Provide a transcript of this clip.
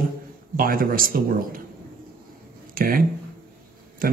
by the rest of the world. Okay? That